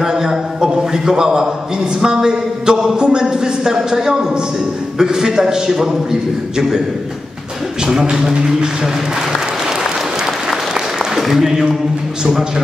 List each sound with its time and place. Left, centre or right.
0.2 s a sound: centre
2.0 s speech: centre
7.8 s speech: centre
11.1 s speech: centre